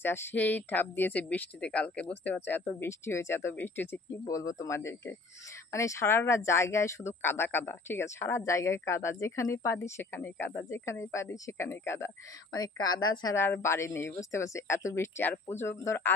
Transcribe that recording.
আর সেই ঠাপ দিয়েছে বৃষ্টিতে কালকে, বুঝতে পারছো? এত বৃষ্টি হয়েছে, এত বৃষ্টি হয়েছে, কি বলবো তোমাদেরকে। মানে সারা রাত জায়গায় শুধু কাদা কাদা, ঠিক আছে? সারা জায়গায় কাদা, যেখানেই পা দিই সেখানেই কাদা, যেখানেই পা দিই সেখানেই কাদা, মানে কাদা ছাড়া আর বাড়ি নেই, বুঝতে পারছি? এত বৃষ্টি। আর পুজো ধর।